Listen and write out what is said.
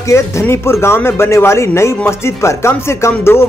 के धनीपुर गांव में बनने वाली नई मस्जिद पर कम से कम 2